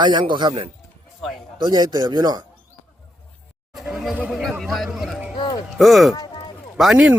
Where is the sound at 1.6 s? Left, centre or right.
Right.